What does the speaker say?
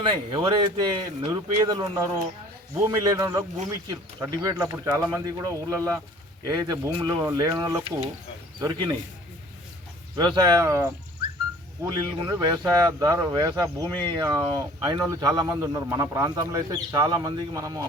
ఎవరైతే నిరుపేదలు ఉన్నారో భూమి లేని వాళ్ళకు భూమి ఇచ్చారు సర్టిఫికేట్లు. అప్పుడు చాలామంది కూడా ఊర్లల్లో ఏదైతే భూములు లేని వాళ్ళకు దొరికినాయి. వ్యవసాయ కూలీలు ఉండి వ్యవసాయ భూమి అయిన వాళ్ళు చాలామంది ఉన్నారు. మన ప్రాంతంలో అయితే చాలామందికి మనము.